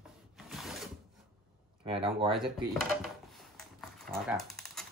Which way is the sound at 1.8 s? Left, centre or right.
Centre.